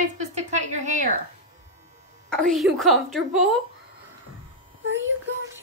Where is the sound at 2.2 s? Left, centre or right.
Centre.